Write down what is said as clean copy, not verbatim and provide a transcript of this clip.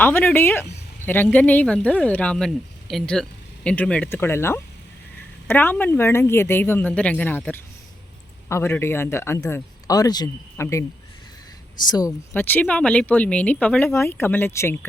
அவனுடைய ரங்கனே வந்து ராமன் என்றும் எடுத்துக்கொள்ளலாம். ராமன் வணங்கிய தெய்வம் வந்து ரங்கநாதர், அவருடைய அந்த அந்த ஆரிஜின் அப்படின்னு. ஸோ பச்சைமா மலை போல் மேனி பவளவாய் கமலச்செங்கண்.